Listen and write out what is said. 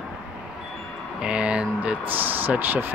And it's such a